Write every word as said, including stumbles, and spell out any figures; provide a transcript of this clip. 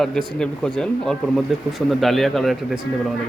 Dressing table খোঁজেন, অল্পের মধ্যে খুব সুন্দর ডালিয়া কালার একটা ড্রেসিং টেবিল আমাদের।